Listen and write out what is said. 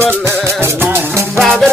(no speech)